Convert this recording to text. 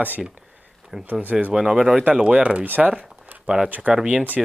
Fácil. Entonces, bueno, a ver, ahorita lo voy a revisar para checar bien si